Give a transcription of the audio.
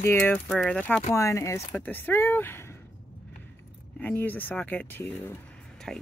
Do for the top one is put this through and use a socket to tighten.